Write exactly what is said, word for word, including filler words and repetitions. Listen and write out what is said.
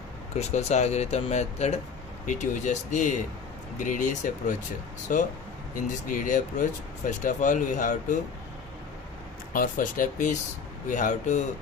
Kruskal's algorithm method, it uses the greedy approach. So in this greedy approach, first of all we have to, our first step is we have to